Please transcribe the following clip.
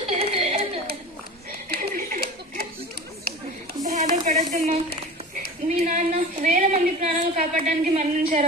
బాధపడద్దమ్మా, మీ నాన్న వేల మంది ప్రాణాలు కాపాడడానికి మరణించారు.